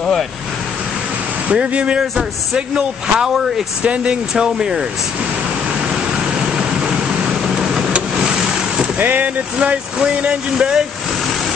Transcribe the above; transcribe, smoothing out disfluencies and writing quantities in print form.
Hood. Rear view mirrors are signal power extending tow mirrors. And it's a nice clean engine bay.